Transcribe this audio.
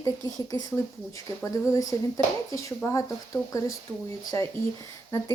Таких якісь липучки. Подивилися в інтернеті, що багато хто користується і на тих.